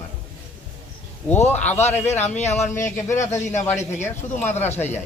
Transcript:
ও আবার এবার আমি আমার মেয়েকে বেরাতে দিই না বাড়ি থেকে, শুধু মাদ্রাসায় যাই।